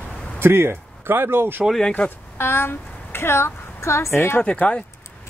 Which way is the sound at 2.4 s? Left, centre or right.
Left.